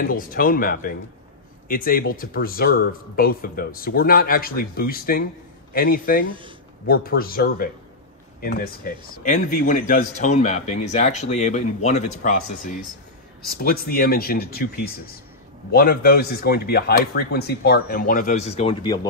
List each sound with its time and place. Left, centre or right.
0.0 s a man's voice: left
15.7 s speech: left